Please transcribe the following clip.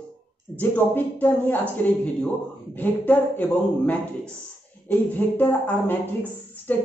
যে টপিকটা নিয়ে আজকের এই ভিডিও, ভেক্টর এবং ম্যাট্রিক্স। এই ভেক্টর আর ম্যাট্রিক্সটা।